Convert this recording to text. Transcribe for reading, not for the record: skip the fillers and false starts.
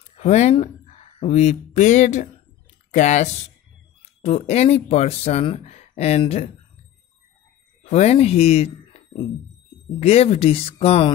When we paid cash to any person and when he gave discount.